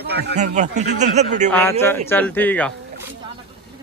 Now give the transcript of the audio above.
Video. हाँ, चल ठीक है।